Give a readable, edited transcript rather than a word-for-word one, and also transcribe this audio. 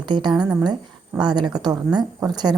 എത്തിയിട്ടാണ് നമ്മൾ വാതിലൊക്കെ തുറന്ന് കുറച്ച് നേരം.